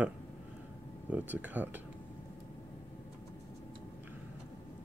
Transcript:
That's a cut.